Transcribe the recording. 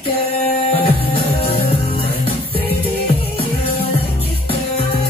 (no speech)